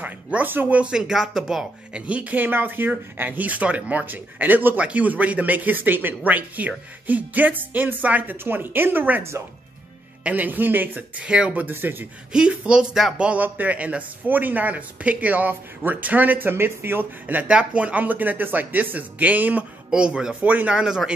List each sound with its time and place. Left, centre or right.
0.0 s speech: right; by 1.7 s centre
2.0 s speech: centre
10.2 s speech: right
11.6 s speech: right
12.3 s speech: centre
13.3 s speech: right